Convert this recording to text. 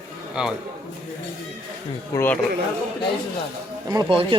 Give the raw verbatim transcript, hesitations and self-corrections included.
ആ മതി. Cool water നമ്മൾ പുകയ്ക്ക്.